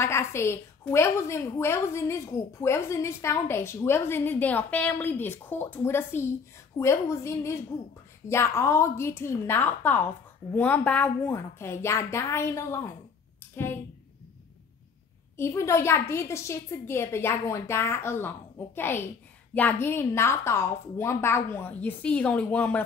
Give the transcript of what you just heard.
Like I said, whoever's in this group, whoever's in this foundation, whoever's in this damn family, this court with a C, whoever was in this group, y'all all getting knocked off one by one, okay? Y'all dying alone, okay? Even though y'all did the shit together, y'all gonna die alone, okay? Y'all getting knocked off one by one. You see, it's only one.